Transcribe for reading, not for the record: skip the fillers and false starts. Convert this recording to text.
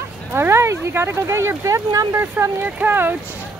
All right, you got to go get your bib number from your coach.